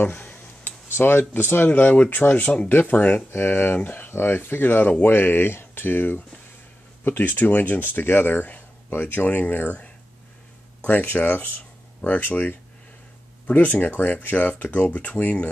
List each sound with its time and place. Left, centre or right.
0.0 s a sound: left
1.7 s speech: left
3.3 s speech: left
10.9 s speech: left
13.5 s speech: left